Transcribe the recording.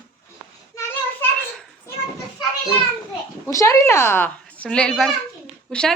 ಹುಷಾರಿಲ್ಲ, ಸುಳ್ಳು ಹೇಳ್ಬಾರ್ದು. ಹುಷಾರ್.